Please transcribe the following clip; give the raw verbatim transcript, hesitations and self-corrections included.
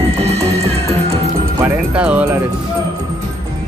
cuarenta dólares.